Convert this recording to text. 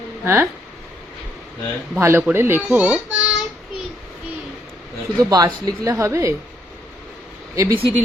হ্যাঁ, ভালো করে লেখো। শুধু বাস লিখলে হবে? এবিসিডি।